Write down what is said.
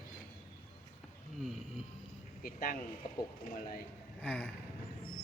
อืม ติดตั้งกระปุกพวงมาลัย อ่า